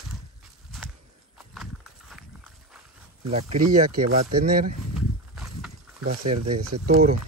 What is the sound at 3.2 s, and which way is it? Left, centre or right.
Speech, right.